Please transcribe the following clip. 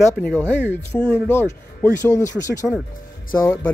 Up and you go, hey, it's $400. Why are you selling this for $600? So, but.